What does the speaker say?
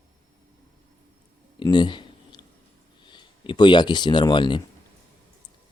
І по якісті нормальні.